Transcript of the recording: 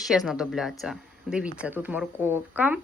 Ще знадобляться. Дивіться, тут морковка.